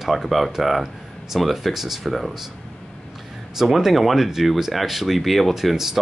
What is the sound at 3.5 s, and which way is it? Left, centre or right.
Speech, centre.